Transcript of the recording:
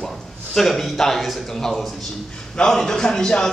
这个 b 大约是根号27，然后你就看一下。